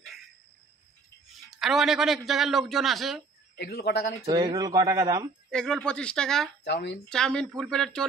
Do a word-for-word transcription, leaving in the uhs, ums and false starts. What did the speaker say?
আরও অনেক অনেক জায়গার লোকজন আসে। এগুলো ক টাকা নিচ্ছে? তো এগরোল ক টাকা দাম? এগরোল পঁচিশ টাকা। Chowmein? Chowmein full plate.